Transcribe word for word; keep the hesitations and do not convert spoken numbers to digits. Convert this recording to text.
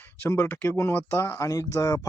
शंभर टक्के गुणवत्ता आणि ज.